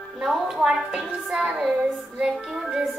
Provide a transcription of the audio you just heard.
Now what things are is required.